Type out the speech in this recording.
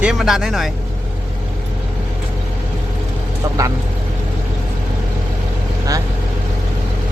เจ๊มาดันให้หน่อย ต้องดัน ฮะ